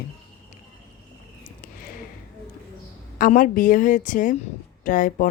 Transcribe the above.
আমার বিয়ে হয়েছে প্রায়।